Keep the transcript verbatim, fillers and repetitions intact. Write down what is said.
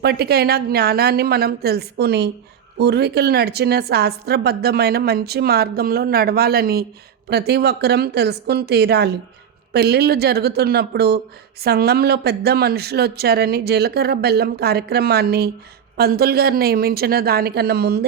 ఇప్పటికైనా జ్ఞానాన్ని మనం తెలుసుకుని పూర్వీకులు నడిచిన శాస్త్రబద్ధమైన మంచి మార్గంలో నడవాలని ప్రతి ఒక్కరం తెలుసుకుని తీరాలి. పెళ్ళిళ్ళు జరుగుతున్నప్పుడు సంఘంలో పెద్ద మనుషులు వచ్చారని జీలకర్ర బెల్లం కార్యక్రమాన్ని పంతులు గారు నియమించిన దానికన్నా ముందే.